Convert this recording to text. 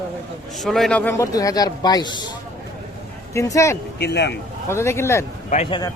16ই November 2022। কিনছেন? কিনলাম। কত দিয়ে কিনলেন? 22,000।